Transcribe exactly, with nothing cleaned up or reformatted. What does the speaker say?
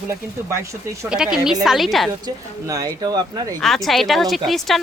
এগুলো কিন্তু বাইশশো তেইশশো টাকা এটা কি মিস আলিটার? হচ্ছে না, এটাও আপনার এই যে আচ্ছা, এটা হচ্ছে ক্রিস্টান।